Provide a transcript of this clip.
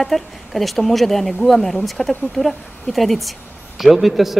Театар, каде што може да ја негуваме ромската култура и традиција. Желбите се.